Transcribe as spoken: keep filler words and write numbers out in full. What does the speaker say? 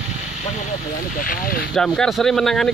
Damkar sering menangani.